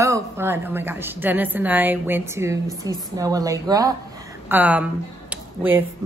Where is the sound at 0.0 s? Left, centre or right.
Centre.